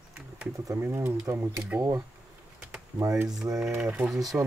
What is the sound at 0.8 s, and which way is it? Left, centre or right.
Speech, right.